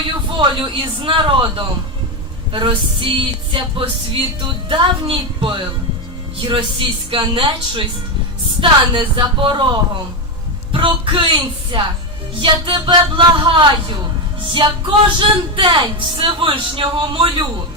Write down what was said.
Волю із народом. Розсіється по світу давній пил, й російська нечисть стане за порогом. Прокинься, я тебе благаю, я кожен день Всевишнього молю.